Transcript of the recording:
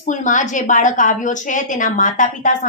સ્કૂલમાં જે બાળક આવ્યો છે તેના માતા પિતા.